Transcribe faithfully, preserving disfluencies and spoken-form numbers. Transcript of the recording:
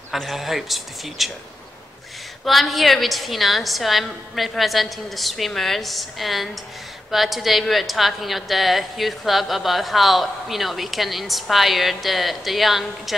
And her hopes for the future. Well, I'm here with FINA, so I'm representing the swimmers, and but today we were talking at the youth club about how you know we can inspire the, the young.